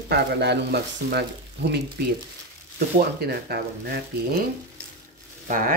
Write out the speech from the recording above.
Para lalong mas humigpit. Ito po ang tinatawag nating